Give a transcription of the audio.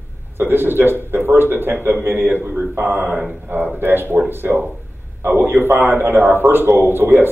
So this is just the first attempt of many as we refine the dashboard itself. What you'll find under our first goal, so we have